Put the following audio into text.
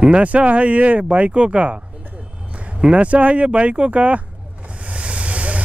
नशा है ये बाइकों का, नशा है ये बाइकों का।